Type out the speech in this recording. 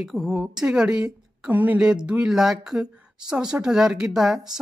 हो। त्यसैगरी कम्पनीले 2,67,000 किता।